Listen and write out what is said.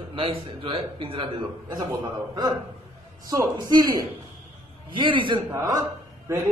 Nice जो है पिंजरा दे दो, ऐसा बोलता था वो, है ना। सो इसीलिए ये रीजन था।